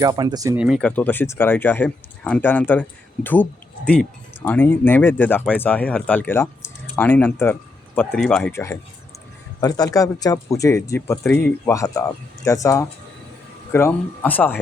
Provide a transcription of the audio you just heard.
आपण जशी नेहमी करतो तशीच करायची आहे. आणि त्यानंतर धूप, दीप आणि नैवेद्य दाखवायचा आहे हरतालिकेला आणि नंतर पत्री वाहायची आहे. हरतालिकाच्या पूजेत जी पत्री वाहतात त्याचा क्रम असा आहे.